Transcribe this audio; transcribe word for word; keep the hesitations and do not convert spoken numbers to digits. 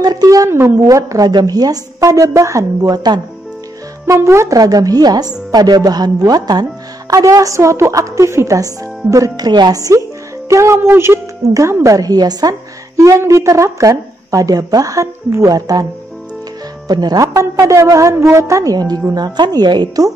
Pengertian membuat ragam hias pada bahan buatan. Membuat ragam hias pada bahan buatan adalah suatu aktivitas berkreasi dalam wujud gambar hiasan yang diterapkan pada bahan buatan. Penerapan pada bahan buatan yang digunakan yaitu